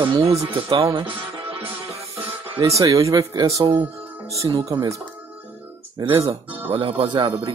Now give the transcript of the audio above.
Música e tal, né? E é isso aí, hoje é só o sinuca mesmo. Beleza? Valeu, rapaziada. Obrigado.